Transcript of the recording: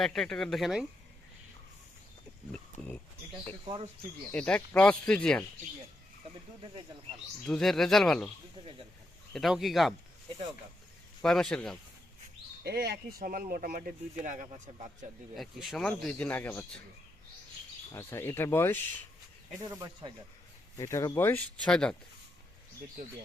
একটা একটা করে দেখে নাই। এটা হচ্ছে করস ফিজিয়ান। এটা ক্রস ফ্রিজিয়ান। ফিজিয়ান, তবে দুধের রেজাল্ট ভালো। দুধের রেজাল্ট ভালো। দুধের রেজাল্ট ভালো। এটাও কি গাব? এটাও গাব। কয় মাসের গাব? এই একই সমান, মোটামুটি 2 দিন আগা পাছে বাচ্চা দিবে। একই সমান, 2 দিন আগে বাচ্চা। আচ্ছা, এটার বয়স? এটারও বয়স 6 দাঁত। এটার বয়স 6 দাঁত। দ্বিতীয় বিয়ে।